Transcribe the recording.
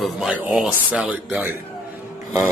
Of my all salad diet.